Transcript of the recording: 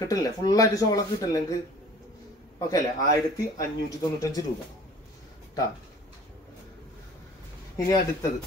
കിട്ടില്ലേ? ഫുള്ളായിട്ട് ഷോളൊക്കെ കിട്ടില്ലേ നിങ്ങൾക്ക്? ഓക്കെ അല്ലേ? 1595 രൂപ കേട്ടാ. ഇനി അടുത്തത്.